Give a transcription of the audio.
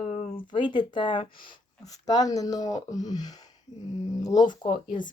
вийдете впевнено, ловко із.